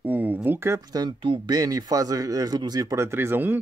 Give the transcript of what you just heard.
O Luca, portanto o Benny faz a reduzir para 3-1.